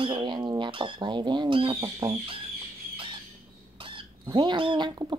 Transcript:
Vem aninhar papai, vem aninhar papai. Vem aninhar com o